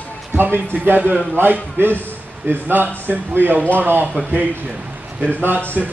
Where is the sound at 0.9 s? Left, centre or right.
Right.